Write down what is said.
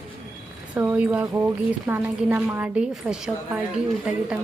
So ಇವಾಗ ಹೋಗಿ ಸ್ನಾನ ಗೀನ ಮಾಡಿ, ಫ್ರೆಶ್ ಅಪ್ ಆಗಿ, ಊಟ ಗೀಟ.